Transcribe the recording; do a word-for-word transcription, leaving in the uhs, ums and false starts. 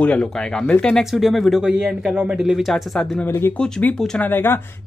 Look आएगा। मिलते हैं नेक्स्ट वीडियो में। वीडियो को ये एंड कर रहा हूँ मैं। डिलीवरी चार्ज से सात दिन में मिलेगी। कुछ भी पूछना रहेगा।